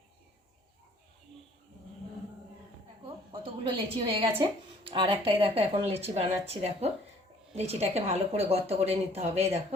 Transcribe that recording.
দেখো কতগুলো লেচি হয়ে গেছে। আর একটাই দেখো এখন লেচি বানাচ্ছি। দেখো লেচিটাকে ভালো করে গর্ত করে নিতে হবে। দেখো।